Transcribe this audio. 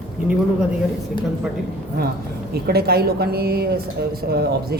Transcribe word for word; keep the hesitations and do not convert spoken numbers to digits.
मी निवडणूक अधिकारी श्रीकांत पाटील. हां, इकडे काही लोकांनी ऑब्जेक्शन.